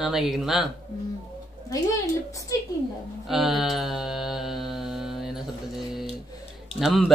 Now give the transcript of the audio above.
நான் தான் கேட்கணுமா? ஐயோ, லிப்ஸ்டிக் இல்ல. என்ன சொல்றது, நம்ம.